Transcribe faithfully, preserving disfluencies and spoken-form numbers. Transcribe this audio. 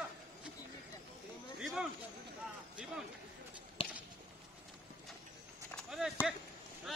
Rebound. Rebound.